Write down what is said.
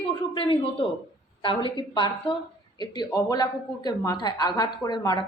পশুপ্রেমী হতো তাহলে কি পারতো একটি অবলা কুকুরকে মাথায় আঘাত করে মারা?